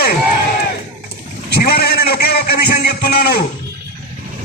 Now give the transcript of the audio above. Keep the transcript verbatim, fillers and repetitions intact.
చివరిగా నేను ఒకే ఒక్క విషయం చెప్తున్నాను.